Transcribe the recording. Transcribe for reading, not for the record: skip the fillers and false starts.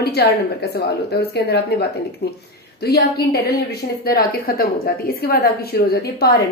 4 number का सवाल होता है और उसके अंदर आपने बातें लिखनी। तो ये आपकी इंटेरल न्यूट्रिशन इस तरह आके खत्म हो जाती है। इसके बाद आपकी शुरू हो जाती है पार।